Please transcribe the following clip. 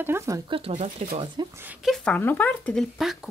Un attimo che qui ho trovato altre cose che fanno parte del pacco.